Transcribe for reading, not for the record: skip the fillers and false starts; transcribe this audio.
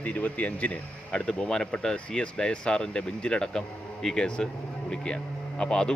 25-ന് അടുത്ത് ബഹുമാനപ്പെട്ട CS Diaz സാറിന്റെ ബെഞ്ചിലടക്കം ഈ കേസ് വിളിക്കുകയാണ്. അപ്പോൾ അത്.